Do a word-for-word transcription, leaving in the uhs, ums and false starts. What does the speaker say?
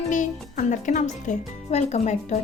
అండి, అందరికీ నమస్తే. Welcome back to.